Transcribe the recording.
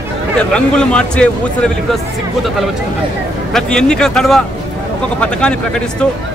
అంటే రంగులు మార్చే ఊసరవెల్లి కూడా సిగ్గుతో తలవంచుకుంటుంది. ప్రతి ఎన్నికల తడవ ఒక్కొక్క పథకాన్ని ప్రకటిస్తూ.